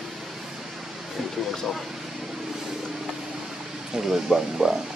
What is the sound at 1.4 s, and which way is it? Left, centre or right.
Speech, centre.